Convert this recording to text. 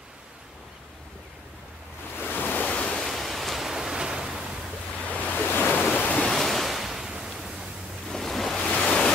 (no speech)